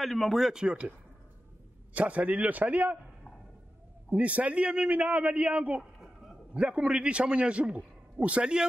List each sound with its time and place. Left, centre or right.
0.0 s speech: centre
2.0 s a man's voice: right
4.1 s a man's voice: right